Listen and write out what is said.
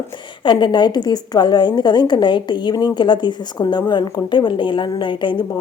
And night తీసి 12 అయింది కదా, ఇంకా నైట్ ఈవినింగ్కి ఇలా తీసేసుకుందాము అనుకుంటే మళ్ళీ ఎలా నైట్ అయింది.